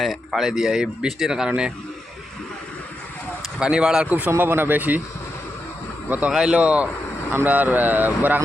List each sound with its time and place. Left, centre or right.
0.0 s speech: centre
3.6 s speech: centre
4.3 s speech: right
6.1 s speech: centre